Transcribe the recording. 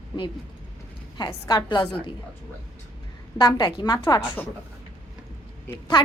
Maybe. হ্যাঁ, skirt palazzo দিয়ে। দামটা কি মাত্র 800 টাকা।